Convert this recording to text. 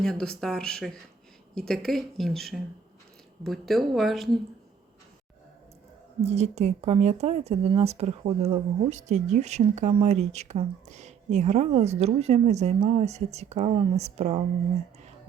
До старших і таке інше. Будьте уважні. Діти, пам'ятаєте, до нас приходила в гості дівчинка Марічка і грала з друзями, займалася цікавими справами.